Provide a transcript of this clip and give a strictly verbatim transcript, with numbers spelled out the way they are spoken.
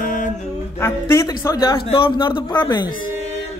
Atenta que só o diacho dorme na hora do parabéns.